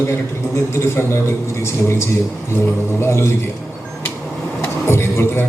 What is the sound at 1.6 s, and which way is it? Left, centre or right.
A man's voice, left.